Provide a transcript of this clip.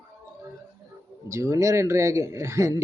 Junior NTR.